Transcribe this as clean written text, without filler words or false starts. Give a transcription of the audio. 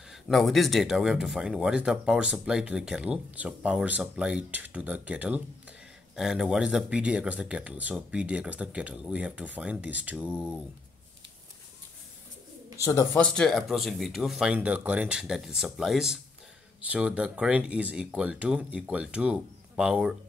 Now with this data we have to find what is the power supply to the kettle. So power supplied to the kettle, and what is the PD across the kettle. So PD across the kettle, we have to find these two. So the first approach will be to find the current that it supplies. So the current is equal to power